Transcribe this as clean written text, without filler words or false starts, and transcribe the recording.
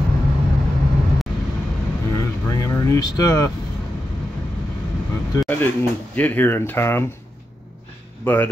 There's bringing our new stuff. I didn't get here in time, but